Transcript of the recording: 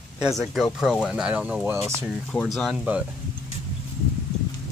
He has a GoPro and I don't know what else he records on, but.